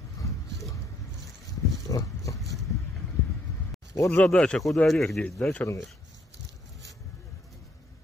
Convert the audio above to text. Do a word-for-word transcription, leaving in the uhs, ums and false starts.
Вот задача, куда орех деть, да, Черныш?